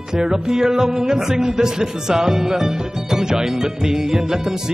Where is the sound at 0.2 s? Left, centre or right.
Centre.